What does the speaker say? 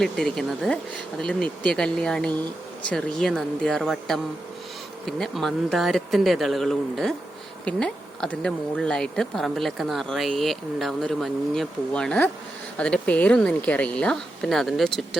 ഇട്ടിരിക്കുന്നത്. അതിൽ നിത്യകല്യാണി, ചെറിയ നന്ദ്യാർവട്ടം, പിന്നെ മന്ദാരത്തിന്റെ ഇതളുകളുമുണ്ട്. പിന്നെ അതിന്റെ മുകളിലായിട്ട് പറമ്പിലൊക്കെ നിറയെ ഉണ്ടാവുന്നൊരു മഞ്ഞ പൂവാണ്. അതിന്റെ പേരൊന്നും എനിക്കറിയില്ല. പിന്നെ അതിന്റെ ചുറ്റും